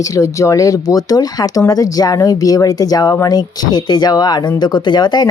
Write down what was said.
ছিল জলের বোতল। আর তোমরা তো জানোই বিয়ে বাড়িতে যাওয়া মানে খেতে যাওয়া, আনন্দ করতে যাওয়া, তাই না?